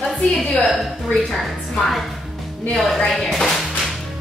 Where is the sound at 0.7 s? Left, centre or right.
Centre.